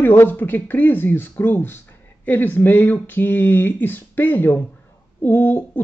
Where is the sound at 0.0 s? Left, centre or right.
Left.